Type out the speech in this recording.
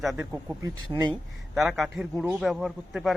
যাদের কোকোপিট নেই তারা কাঠের গুঁড়োও ব্যবহার করতে পারে।